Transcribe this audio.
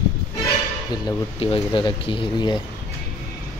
बिल्ला वगैरह रखी हुई है।